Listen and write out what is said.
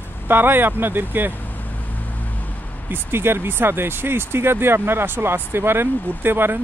তারাই আপনাদেরকে sticker visa দেয়। সেই স্টিকার দিয়ে আপনারা আসলে আসতে পারেন, ঘুরতে পারেন।